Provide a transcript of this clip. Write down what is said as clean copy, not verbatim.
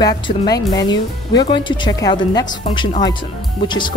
Back to the main menu, we are going to check out the next function item, which is